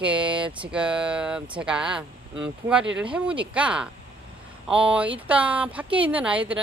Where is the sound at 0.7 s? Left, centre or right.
Centre.